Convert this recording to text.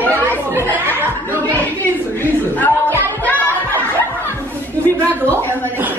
Não, o que é isso? O que é isso? O vibrador?